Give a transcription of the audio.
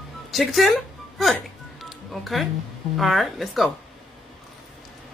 Chicken tender, honey. Okay. All right, let's go.